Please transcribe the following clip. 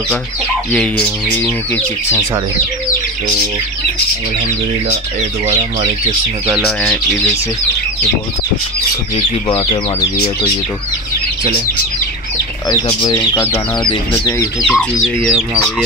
का ये इनके चिक्स हैं सारे। तो अल्हम्दुलिल्लाह ये दोबारा हमारे चिक्स निकल आए हैं इधर से, ये बहुत खुशखबरी की बात है हमारे लिए। तो ये तो चले तब इनका दाना देख लेते हैं। ये तो कुछ चीज़ें ये हमारे।